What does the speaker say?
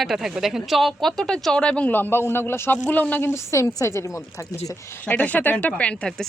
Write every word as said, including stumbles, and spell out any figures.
এটা থাকবে দেখেন চ কতটা চওড়া এবং লম্বা উন্নাগুলো, সবগুলো উন্না কিন্তু সেম সাইজের মধ্যে থাকতেছে। এটার সাথে একটা প্যান্ট থাকতেছে।